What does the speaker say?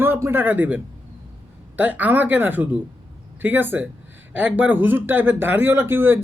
আপনি টাকা দিবেন? তাই আমাকে না শুধু, ঠিক আছে, একবার হুজুর টাইপের দাঁড়িয়েওয়ালা কেউ।